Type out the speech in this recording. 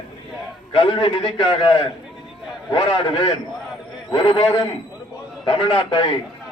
கல்வி நிதிக்காக போராடுவேன். ஒருபோதும் தமிழ்நாட்டை.